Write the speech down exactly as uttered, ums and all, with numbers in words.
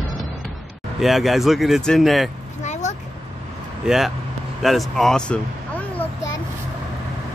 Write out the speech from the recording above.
Yeah, guys, look at it, it's in there. Can I look? Yeah, that is awesome. I want to look, Dad.